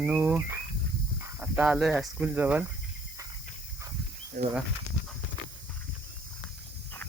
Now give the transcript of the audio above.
आता आलोय हायस्कूल जवळ. हे बघा.